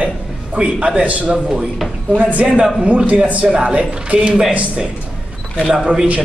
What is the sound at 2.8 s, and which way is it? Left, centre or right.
A man's voice, right.